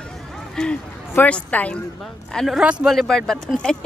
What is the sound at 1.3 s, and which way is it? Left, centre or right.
Speech, left.